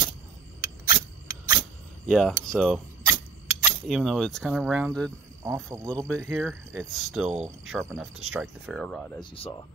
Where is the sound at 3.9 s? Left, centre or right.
Centre.